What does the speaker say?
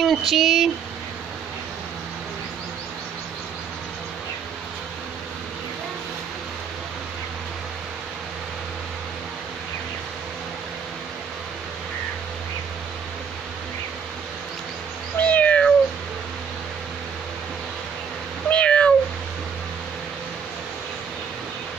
Chi.